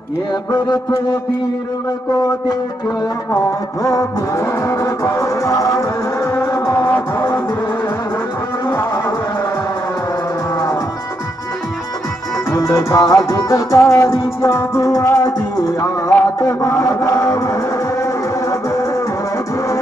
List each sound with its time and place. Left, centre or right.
3.8 s music: left
8.6 s a sound: left
12.4 s music: left
14.9 s music: left